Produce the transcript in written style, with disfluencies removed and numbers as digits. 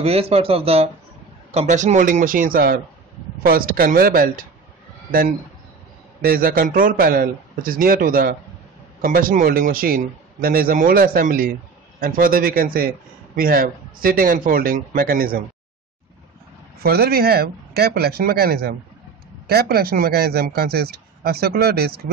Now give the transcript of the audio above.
Various parts of the compression molding machines are: first, conveyor belt, then there is a control panel which is near to the compression molding machine, then there is a mold assembly, and further we can say we have slitting and folding mechanism. Further we have cap collection mechanism. Cap collection mechanism consists a circular disc.